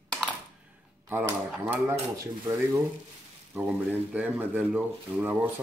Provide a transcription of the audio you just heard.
Ahora, para escamarla, como siempre digo, lo conveniente es meterlo en una bolsa.